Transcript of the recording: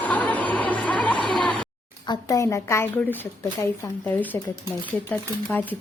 आता आहे ना काय घडू शकतं काही सांगता येऊ शकत नाही. शेतातून भाजी.